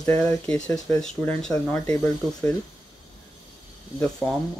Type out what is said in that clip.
There are cases where students are not able to fill the form.